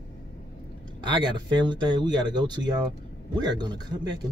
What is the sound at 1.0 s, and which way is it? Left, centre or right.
Speech, centre.